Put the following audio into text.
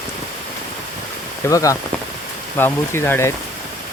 हे बघा, बांबूची झाडं आहेत.